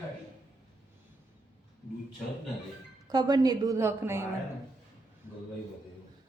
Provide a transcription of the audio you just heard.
દૂધ છે જ નથી. ખબર નહીં દૂધ હક નહીં. ગલ્લાઈ વધેલું.